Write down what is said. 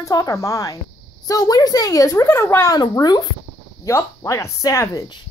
Talk are mine. So what you're saying is we're gonna ride on the roof? Yup, like a savage.